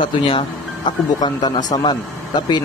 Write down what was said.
Satunya, aku bukan Tan Asaman, tapi.